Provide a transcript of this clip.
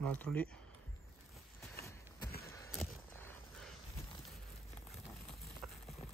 Un altro lì.